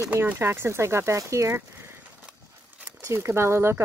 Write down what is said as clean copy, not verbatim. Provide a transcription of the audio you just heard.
Keep me on track since I got back here to Caballo Loco.